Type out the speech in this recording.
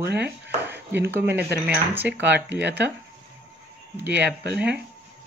है जिनको मैंने दरमियान से काट लिया था। ये एप्पल है।